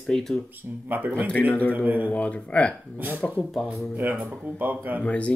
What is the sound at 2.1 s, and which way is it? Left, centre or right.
Speech, left.